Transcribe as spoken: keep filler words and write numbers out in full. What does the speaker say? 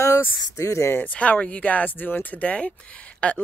Hello, students. How are you guys doing today? Uh,